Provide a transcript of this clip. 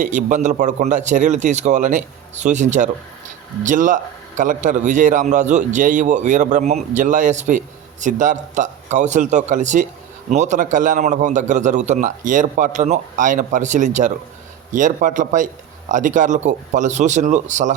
ఇబ్బందులు పడకుండా చర్యలు తీసుకోవాలని సూచించారు. జిల్లా కలెక్టర్ విజయ రామరాజు, జేఈఓ వీరబ్రహ్మం, జిల్లా ఎస్పీ సిద్ధార్థ కౌశల్తో కలిసి నూతన కళ్యాణ మండపం దగ్గర జరుగుతున్న ఏర్పాట్లను ఆయన పరిశీలించారు. ఏర్పాట్లపై అధికారులకు పలు సూచనలు, సలహాలు.